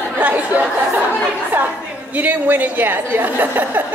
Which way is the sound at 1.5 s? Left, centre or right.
Right.